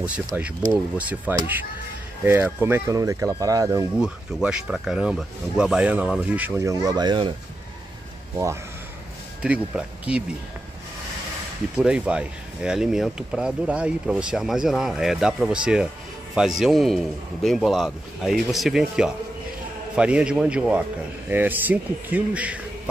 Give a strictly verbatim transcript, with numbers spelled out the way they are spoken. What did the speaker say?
Você faz bolo, você faz... É, como é que é o nome daquela parada? Angu, que eu gosto pra caramba. Angu baiana, lá no Rio chama de angu baiana. Ó, trigo pra quibe. E por aí vai. É alimento pra durar aí, pra você armazenar. É, dá pra você fazer um bem bolado. Aí você vem aqui, ó. Farinha de mandioca, é cinco quilos.